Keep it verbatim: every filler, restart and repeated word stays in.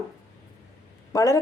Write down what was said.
വളരെ.